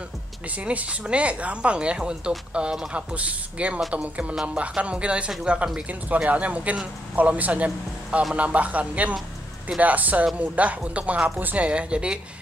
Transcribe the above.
Di sini sih sebenarnya gampang ya untuk menghapus game atau mungkin menambahkan. Mungkin nanti saya juga akan bikin tutorialnya. Mungkin kalau misalnya menambahkan game tidak semudah untuk menghapusnya ya. Jadi